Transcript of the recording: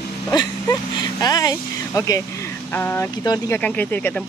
Hai. Okay. Kita orang tinggalkan kereta dekat tempat.